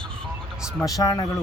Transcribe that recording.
ಸ್ಮಶಾನಗಳು.